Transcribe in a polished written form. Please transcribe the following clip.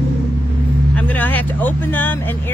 I'm gonna have to open them and air